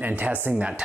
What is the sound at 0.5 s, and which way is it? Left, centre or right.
Speech, right.